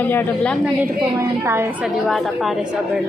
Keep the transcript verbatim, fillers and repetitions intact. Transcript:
Gallardo Vlog. Nandito po ngayon tayo sa Diwata Pares Overload.